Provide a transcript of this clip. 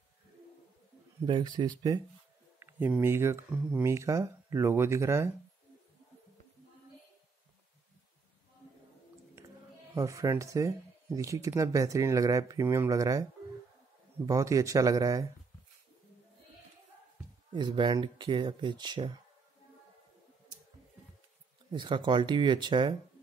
Back से इस पे ये मी का लोगो दिख रहा है और फ्रंट से देखिए कितना बेहतरीन लग रहा है, प्रीमियम लग रहा है, बहुत ही अच्छा लग रहा है इस बैंड के अपेक्षा। इसका क्वालिटी भी अच्छा है।